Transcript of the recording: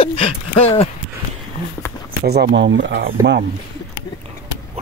Sasa mam.